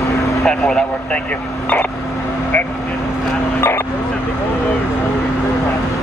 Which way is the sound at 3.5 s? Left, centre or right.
Left.